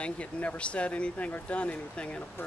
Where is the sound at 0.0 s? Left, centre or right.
Left.